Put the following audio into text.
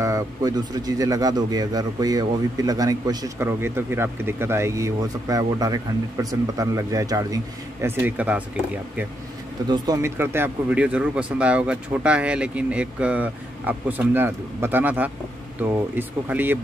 कोई दूसरी चीज़ें लगा दोगे, अगर कोई OBP लगाने की कोशिश करोगे तो फिर आपकी दिक्कत आएगी। हो सकता है वो डायरेक्ट 100% बताने लग जाए चार्जिंग, ऐसी दिक्कत आ सकेगी आपके। तो दोस्तों उम्मीद करते हैं आपको वीडियो ज़रूर पसंद आया होगा। छोटा है लेकिन एक आपको समझा बताना था, तो इसको खाली ये।